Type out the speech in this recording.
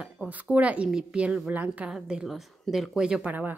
oscura y mi piel blanca del cuello para abajo.